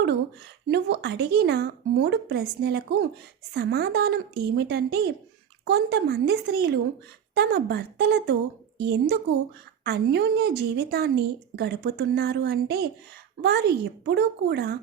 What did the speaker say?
ఇప్పుడు నువ్వు అడిగిన 3 ప్రశ్నలకు సమాధానం ఏమిటంటే, కొంతమంది స్త్రీలు తమ భర్తలతో ఎందుకు అన్యోన్య జీవితాన్ని గడుపుతున్నారు అంటే, వారు ఎప్పుడూ కూడా.